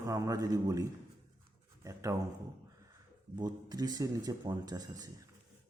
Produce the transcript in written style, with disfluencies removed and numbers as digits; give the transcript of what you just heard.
আমরা যদি বলি একটা অঙ্ক, 32-এর নিচে 50 আছে।